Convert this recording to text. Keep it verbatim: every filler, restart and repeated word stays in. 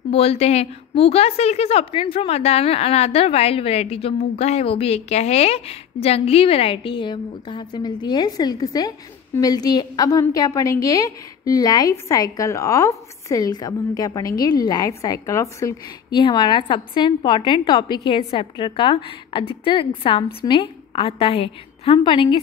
बोलते हैं। Muga silk is obtained from another wild variety. जो मूगा है वो भी एक क्या है, जंगली वैरायटी है। कहाँ से मिलती है? सिल्क से मिलती है। अब हम क्या पढ़ेंगे? Life cycle of silk. अब हम क्या पढ़ेंगे? Life cycle of silk. ये हमारा सबसे इम्पॉर्टेंट टॉपिक है इस चैप्टर का, अधिकतर एग्जाम्स में आता है। हम पढ़ेंगे।